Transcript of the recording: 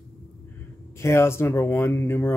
Chaos number 1, numero.